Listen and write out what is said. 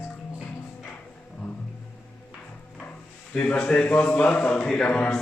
দুই পাশ থেকে cos বাদ, তাহলে থিটা মান।